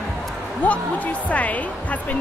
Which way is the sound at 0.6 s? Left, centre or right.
Left.